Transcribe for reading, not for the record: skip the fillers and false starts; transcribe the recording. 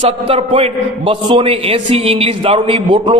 17.280 English દારૂની બોટલો.